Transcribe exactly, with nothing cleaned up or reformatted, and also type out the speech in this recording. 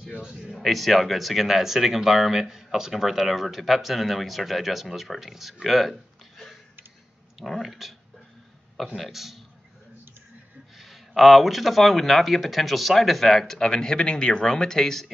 H C L, good. So again, that acidic environment helps to convert that over to pepsin, and then we can start to digest some of those proteins. Good. All right. Up next. Uh, which of the following would not be a potential side effect of inhibiting the aromatase